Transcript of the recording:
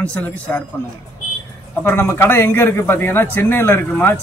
ஃப்ரெண்ட்ஸுங்களுக்கு share பண்ணுங்க. அப்புறம் நம்ம கடை எங்கே இருக்குது பார்த்தீங்கன்னா சென்னையில் இருக்குமா.